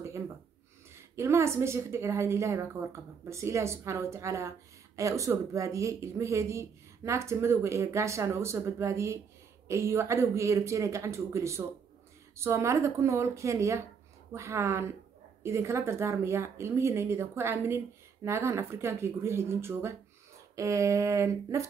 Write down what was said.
Dhicinba ilmahaas meeshay ka dhici lahayn Ilaahay baa ka warqaba, balse Ilaahay subxaana watacaala ayaa usoo badbaadiyey ilmaheedii naagta madowga ee gaashaan ooga soo badbaadiyey iyo cadowgii ay rabtay inay gacanta u geliso. Soomaalida ku nool Kenya, waxaan idinkala dardaarmayaa ilmihiina inaydan ku aaminin naagahan Afrikaanka ee guryaha idiin jooga.